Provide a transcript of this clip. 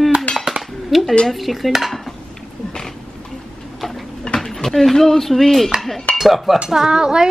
I love chicken. It's so sweet. Wow, why